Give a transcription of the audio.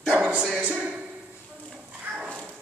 That's what it says here.